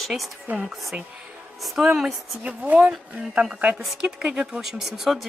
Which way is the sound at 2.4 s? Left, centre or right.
Right.